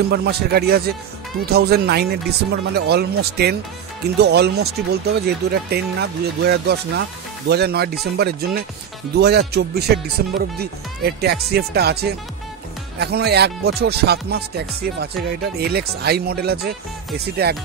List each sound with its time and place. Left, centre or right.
0.1 s speech: right